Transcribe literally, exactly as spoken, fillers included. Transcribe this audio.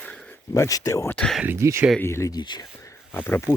Бачите, от, гледичія і гледичія. А пропущено.